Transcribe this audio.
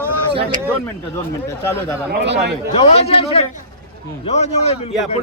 नाही, नाही, 2 मिनिटं, 2 मिनिटं चालू आहे दादा, नोट चालू आहे. जवळ जवळ जवळ. या.